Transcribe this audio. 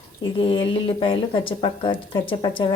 ఇది ఎల్లుల్లిపాయలు కచ్చపచ్చగా.